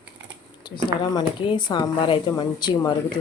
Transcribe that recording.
చూసారా, మనకి సాంబార్ అయితే మంచిగా మరుగుతుంది.